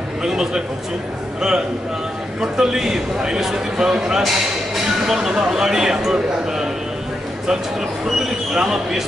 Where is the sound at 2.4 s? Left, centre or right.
Centre.